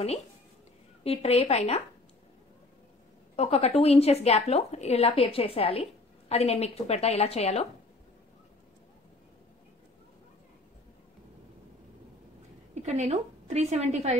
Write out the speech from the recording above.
ఈ ట్రే పైన ఒక్కొక్క 2 ఇంచెస్ గ్యాప్లో ఇలా పేర్ చేసేయాలి. అది నేను మీకు చూపెడతా ఎలా చేయాలో. ఇక్కడ నేను 375.